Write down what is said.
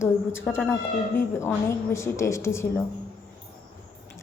দই ফুচকাটা না খুবই অনেক বেশি টেস্টি ছিল।